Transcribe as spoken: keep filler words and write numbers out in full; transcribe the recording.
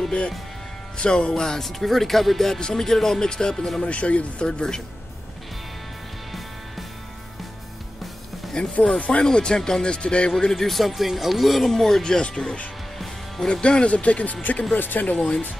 Bit. So uh, since we've already covered that, just let me get it all mixed up and then I'm gonna show you the third version. And for our final attempt on this today, we're gonna do something a little more jesterish. What I've done is I've taken some chicken breast tenderloins.